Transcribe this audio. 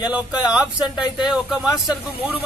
ఇలా ఒక్క ఆబ్సెంట్ అయితే ఒక్క మాస్టర్ కు 3.